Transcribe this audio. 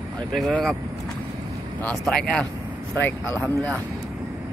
Nah, strike ya, strike, alhamdulillah.